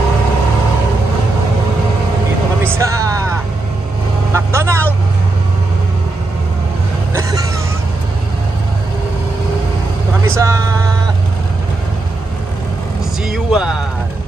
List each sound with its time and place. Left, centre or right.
2.6 s vehicle: centre
4.3 s vehicle: centre
7.2 s vehicle: centre
10.2 s vehicle: centre
13.3 s a sound: centre